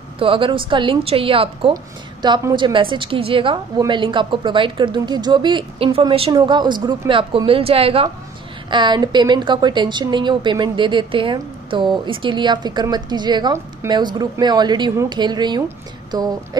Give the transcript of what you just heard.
तो अगर उसका लिंक चाहिए आपको तो आप मुझे मैसेज कीजिएगा, वो मैं लिंक आपको प्रोवाइड कर दूंगी। जो भी इंफॉर्मेशन होगा उस ग्रुप में आपको मिल जाएगा। एंड पेमेंट का कोई टेंशन नहीं है, वो पेमेंट दे देते हैं, तो इसके लिए आप फिक्र मत कीजिएगा। मैं उस ग्रुप में ऑलरेडी हूँ, खेल रही हूँ, तो।